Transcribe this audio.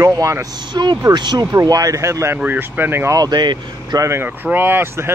Don't want a super, super wide headland where you're spending all day driving across the